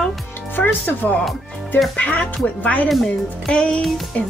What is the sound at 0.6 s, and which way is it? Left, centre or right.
Speech, left.